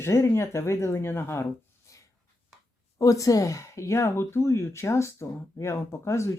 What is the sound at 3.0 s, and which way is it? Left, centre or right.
Speech, left.